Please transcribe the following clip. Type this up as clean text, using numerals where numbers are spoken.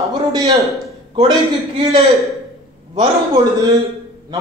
அவருடைய கொடைக்கு கீழே வரும் பொழுது.